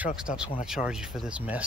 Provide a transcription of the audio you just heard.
Truck stops want to charge you for this mess.